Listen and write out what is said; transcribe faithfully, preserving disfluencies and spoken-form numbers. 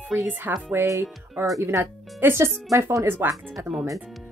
Freeze halfway, or even at, it's just my phone is whacked at the moment.